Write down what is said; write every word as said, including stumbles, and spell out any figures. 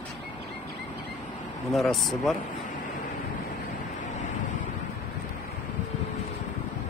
Мунарасы бар.